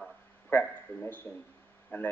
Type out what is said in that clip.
prepped for mission. And